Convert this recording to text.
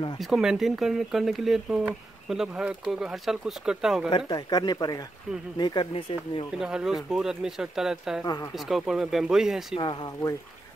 इसको मेंटेन करने के लिए तो मतलब हर साल कुछ करता होगा। करता है, करने पड़ेगा, नहीं करने से नहीं होगा। हर रोज बहुत आदमी चढ़ता रहता है। इसका ऊपर में बैम्बो ही है। हाँ हाँ वही।